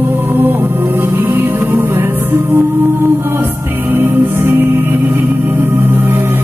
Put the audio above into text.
Їду весну гостинці.